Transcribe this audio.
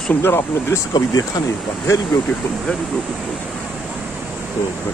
सुंदर आपने दृश्य कभी देखा नहीं होगा। Very beautiful, very beautiful. तो मैं